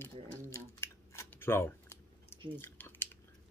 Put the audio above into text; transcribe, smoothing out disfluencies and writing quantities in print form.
So. Cheese.